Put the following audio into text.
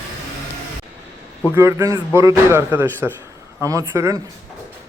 Bu gördüğünüz boru değil arkadaşlar. Amatörün.